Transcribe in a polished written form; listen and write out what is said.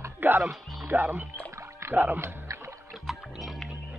Got him, got him, got him.